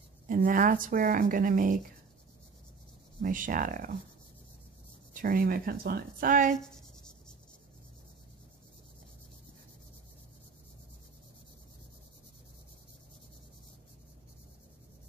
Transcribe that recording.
And that's where I'm going to make my shadow. Turning my pencil on its side.